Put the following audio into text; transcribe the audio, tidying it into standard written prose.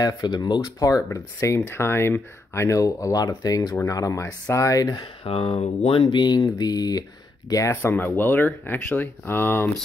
For the most part, but at the same time, I know a lot of things were not on my side. One being the gas on my welder, actually.